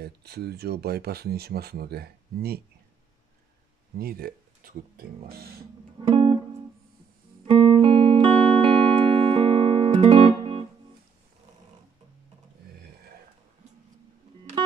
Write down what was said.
通常バイパスにしますので、2で作ってみます。